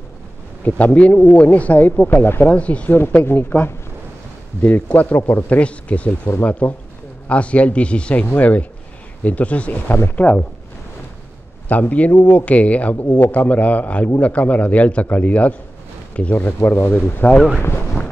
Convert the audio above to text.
Que también hubo en esa época la transición técnica del 4x3, que es el formato, hacia el 16:9. Entonces está mezclado. También hubo alguna cámara de alta calidad que yo recuerdo haber usado.